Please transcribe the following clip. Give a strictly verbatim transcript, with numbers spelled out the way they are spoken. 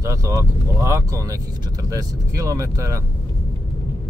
Zato ovako polako, nekih četrdeset kilometara.